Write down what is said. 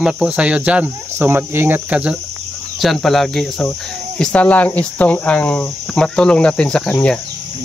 Po sa iyo dyan. So mag-ingat ka dyan palagi. So isa lang istong ang matulong natin sa kanya.